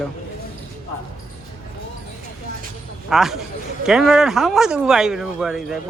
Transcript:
આ કેમેરા સામે જ ઊભા આવીને ઊભા રહી જાય.